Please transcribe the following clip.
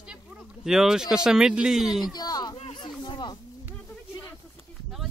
Jo, Eliška se mydlí. Dělá, musí znova.